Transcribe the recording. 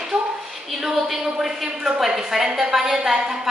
Y luego tengo, por ejemplo, pues diferentes bayetas. Esta es